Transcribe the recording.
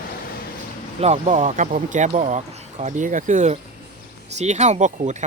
ลอกบ่ออกครับผมแกะบ่ออกขอดีก็คือ สีเห้าบ่ขูดครับ